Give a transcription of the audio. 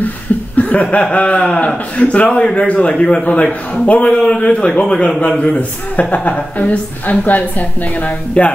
So now all your nerves are like, you went from like, oh my god, I'm doing it, to like, oh my god, I'm glad I'm doing this. I'm glad it's happening, and I'm